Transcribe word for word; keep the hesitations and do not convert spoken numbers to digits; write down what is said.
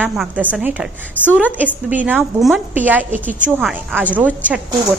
માર્ગદર્શન હેઠળ Surat એસપીબીના woman PI એકી ચૌહાણે આજરોજ છટકું.